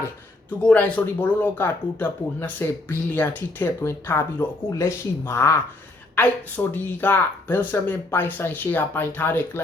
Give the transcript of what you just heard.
တယ်သူကိုယ်တိုင်ဆော်ဒီဘောလုံးလောကတိုးတက်ဖို့20ဘီလီယံထိထည့်သွင်းထားပြီးတော့အခုလက်ရှိမှာအဲ့ဆော်ဒီကဘင်ဆမင်ပိုင်ဆိုင်ရှယ်ယာပိုင်ထားတဲ့ club။